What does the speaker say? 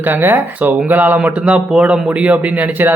இருக்காங்க. ஸோ உங்களால மட்டும்தான் போட முடியும் அப்படின்னு நினைச்சிடாதீங்க.